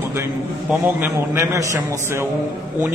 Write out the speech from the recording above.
Da im pomognemo, ne mešamo se u